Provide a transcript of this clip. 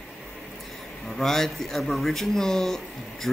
Alright, the Aboriginal